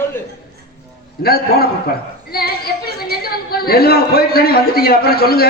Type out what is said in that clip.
என்ன போன பிற்பாடு? இல்ல, எப்படி நெல்லு வாங்க போகணும்? நெல் வாங்க போயிட்டு தானே வந்துட்டீங்க, அப்புறம் சொல்லுங்க.